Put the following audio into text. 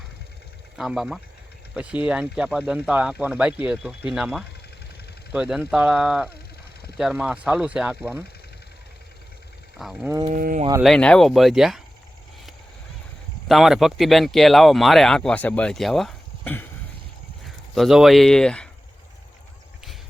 આંબામાં. પછી આંક્યા પા દંતાળા આંકવાનું બાકી હતું ભીનામાં, તો એ દંતાળા અત્યારમાં ચાલુ છે આંકવાનું. હા, હું આ લઈને આવ્યો બળદિયા. તમારે ભક્તિબેન કે લાવો, મારે આંકવા છે બળદિયા હો. તો જુઓ એ.